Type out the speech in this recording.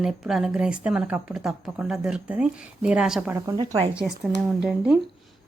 ఎప్పుడు అనుగ్రహిస్తే మనకు అప్పుడు తప్పకుండా దొరుకుతుంది. నిరాశ పడకుండా ట్రై చేస్తూనే ఉండండి.